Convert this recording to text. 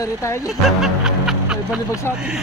Tayo dyan. Ay, balibag sa atin.